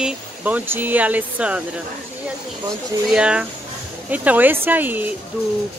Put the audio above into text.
Bom dia, Alessandra. Bom dia, gente. Bom dia. Então, esse aí do